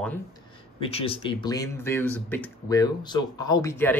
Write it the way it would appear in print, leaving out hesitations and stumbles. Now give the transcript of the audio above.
Which is a Blainville's beaked whale. So I'll be getting